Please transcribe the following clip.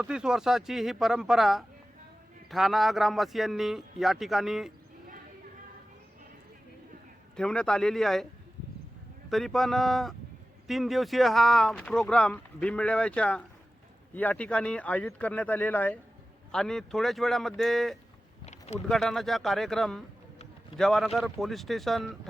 30 वर्षाची ही परंपरा ठाणा ग्रामवासियांनी या ठिकाणी ठेवण्यात आलेली आहे. तरी पण 3 दिवसीय हा प्रोग्राम भीम मेळाव्याच्या या ठिकाणी आयोजित करण्यात आलेला आहे आणि थोड्याच वेळामध्ये उद्घाटनाचा कार्यक्रम जवाहरनगर पोलीस स्टेशन.